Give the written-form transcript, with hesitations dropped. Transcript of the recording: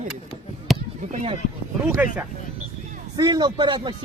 Зупиняйся. Рухайся. Сильно вперед, Максим.